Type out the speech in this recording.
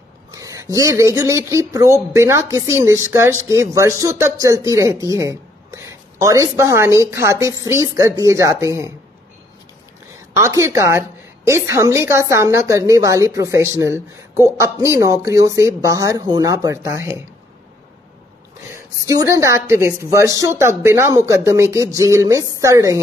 ये regulatory probe बिना किसी निष्कर्ष के वर्षों तक चलती रहती है और इस बहाने खाते फ्रीज कर दिए जाते हैं। आखिरकार इस हमले का सामना करने वाले प्रोफेशनल को अपनी नौकरियों से बाहर होना पड़ता है। स्टूडेंट एक्टिविस्ट वर्षों तक बिना मुकदमे के जेल में सड़ रहे।